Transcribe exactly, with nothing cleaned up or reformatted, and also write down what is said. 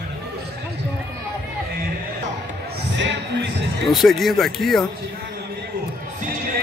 Estão seguindo aqui, ó.